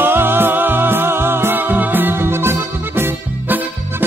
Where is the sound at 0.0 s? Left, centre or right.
Right.